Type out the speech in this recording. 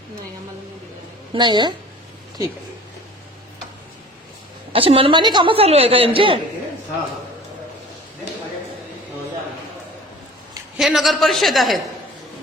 नाही, आम्हाला नाही दिलं. नाही आहे, ठीक आहे. अशी मनमानी कामं चालू आहे का यांचे? हे नगर परिषद आहेत.